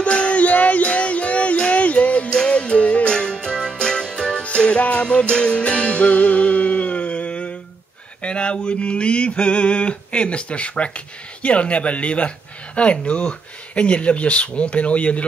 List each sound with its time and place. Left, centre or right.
0.1 s music: left
8.2 s mantra: left
11.4 s speech: left